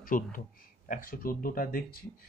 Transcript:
114টা দেখছি।